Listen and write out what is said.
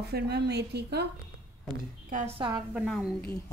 फिर मैं मेथी का क्या साग बनाऊंगी।